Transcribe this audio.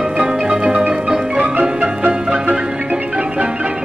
(no speech)